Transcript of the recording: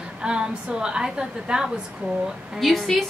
So I thought that that was cool. You see